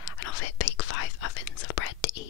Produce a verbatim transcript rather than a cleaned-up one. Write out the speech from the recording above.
And of it bake five ovens of bread to eat.